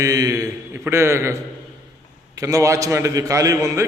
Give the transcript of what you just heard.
ఇప్పుడే కింద వాచ్మెన్ ఇది ఖాళీగా ఉంది.